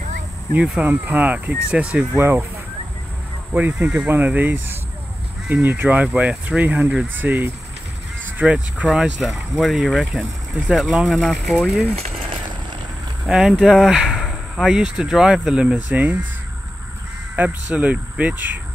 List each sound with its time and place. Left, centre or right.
0.8 s speech: right
1.7 s speech: centre
2.1 s speech: right
3.8 s speech: centre
8.8 s speech: centre
13.3 s speech: centre
15.9 s speech: right
17.4 s speech: right